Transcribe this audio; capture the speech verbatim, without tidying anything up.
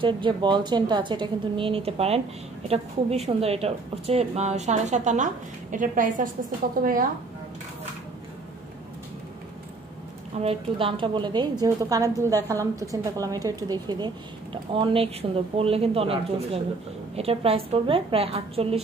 যে বল চেনটা আছে এটা কিন্তু নিয়ে নিতে পারেন, এটা খুবই সুন্দর। এটা হচ্ছে সাড়ে সাত আনা। এটার প্রাইস আসতেছে কত ভাইয়া? আমরা একটু দামটা বলে দিই, যেহেতু কানের দুল দেখালাম তো চিন্তা করলাম এটা একটু দেখিয়ে দিই। এটা অনেক সুন্দর, পরলে কিন্তু অনেক জোস লাগবে। এটার প্রাইস পড়বে প্রায় আটচল্লিশ।